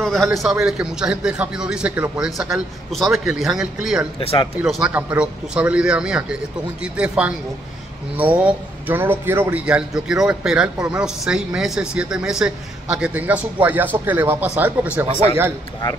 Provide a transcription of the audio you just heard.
Dejarles saber es que mucha gente rápido dice que lo pueden sacar, tú sabes que elijan el clear y lo sacan, pero tú sabes la idea mía, que esto es un Jeep de fango, no, yo no lo quiero brillar, yo quiero esperar por lo menos 6 meses, 7 meses a que tenga sus guayazos que le va a pasar, porque se va a guayar. Claro.